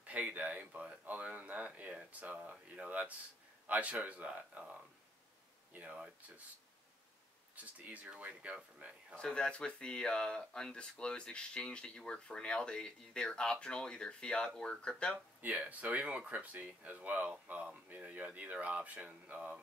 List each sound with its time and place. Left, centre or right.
0.0 s speech: right
5.7 s speech: right
7.5 s speech: right
9.1 s speech: centre
15.4 s speech: right